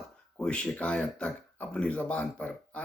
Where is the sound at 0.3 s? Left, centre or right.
Centre.